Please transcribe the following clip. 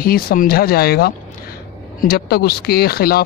ही समझा जाएगा जब तक उसके ख़िलाफ़।